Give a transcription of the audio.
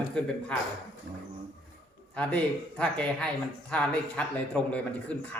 มันขึ้นเป็นภาพเลยครับ อ๋อ ถ้าแกให้มันถ้าเลขชัดเลยตรงเลยมันจะขึ้นขา